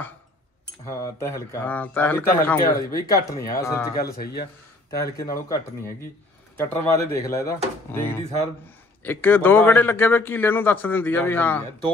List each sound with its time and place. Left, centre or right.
1.1 s a man's voice: centre
2.6 s speech: left
3.3 s a man's voice: centre
4.0 s speech: left
4.9 s a man's voice: centre